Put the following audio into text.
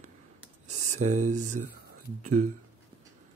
16 2.